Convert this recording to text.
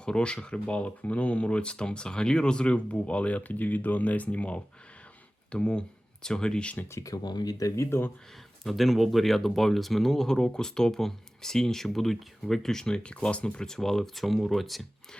Хороших рибалок. В минулому році там взагалі розрив був, але я тоді відео не знімав. Тому цьогорічне тільки вам віде відео. Один воблер я добавлю з минулого року з топу, всі інші будуть виключно, які класно працювали в цьому році.